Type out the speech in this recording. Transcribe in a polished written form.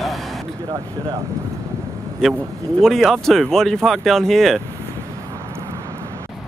We get our shit out. Yeah, what are you up to? Why did you park down here?